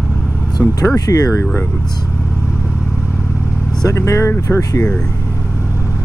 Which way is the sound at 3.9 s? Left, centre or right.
Left.